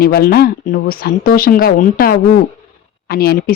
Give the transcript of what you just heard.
వలన నువ్వు సంతోషంగా ఉంటావు అని.